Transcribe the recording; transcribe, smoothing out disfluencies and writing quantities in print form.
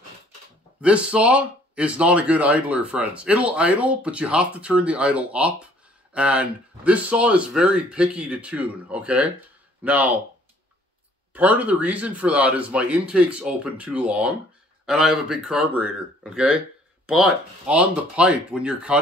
This saw is not a good idler, friends. It'll idle, but you have to turn the idle up. And this saw is very picky to tune, okay? Now, part of the reason for that is my intake's open too long and I have a big carburetor, okay? But on the pipe, when you're cutting,